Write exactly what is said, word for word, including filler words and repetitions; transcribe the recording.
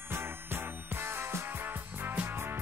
(no speech)